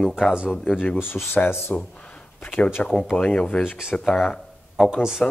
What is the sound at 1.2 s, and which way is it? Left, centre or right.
Speech, left.